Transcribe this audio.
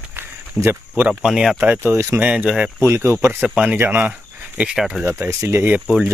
जब पूरा पानी आता है तो इसमें जो है पुल के ऊपर से पानी जाना स्टार्ट हो जाता है, इसीलिए ये पुल।